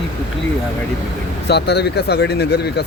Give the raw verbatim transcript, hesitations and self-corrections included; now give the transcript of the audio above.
कुठली आघाडी बिघडली? सातारा विकास आघाडी, नगर विकास.